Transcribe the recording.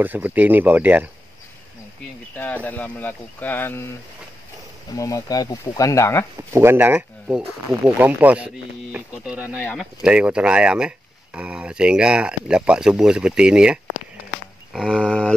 Seperti ini Pak Badiar. Mungkin kita dalam melakukan memakai pupuk kandang. Pupuk kandang. Pupuk kompos dari kotoran ayam. Dari kotoran ayam. Sehingga dapat subur seperti ini ya.